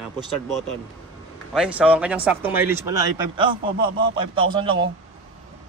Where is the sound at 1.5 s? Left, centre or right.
Centre.